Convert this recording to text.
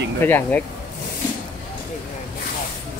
ขยงเล็ก